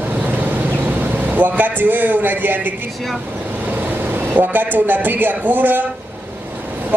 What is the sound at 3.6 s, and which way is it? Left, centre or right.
A man's voice, right.